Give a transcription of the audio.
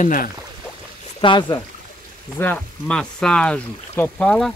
Jedna staza za masažu stopala.